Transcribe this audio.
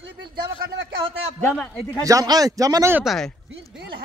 Bill जमा करने में क्या होता है आपको? जमा नहीं होता है। बिल।